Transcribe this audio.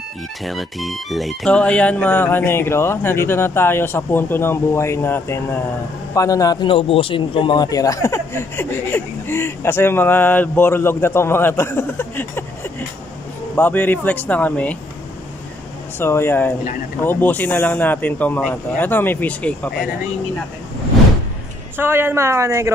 Eternity later. So ayan mga kanegro, nandito na tayo sa punto ng buhay natin na paano natin naubusin itong mga tira. Kasi mga borlog na itong mga to. Baboy reflex na kami. So ayan, uubusin na lang natin itong mga to. Ito may fish cake pa pala. Ayan, ano hingin natin? So ayan mga kanegro.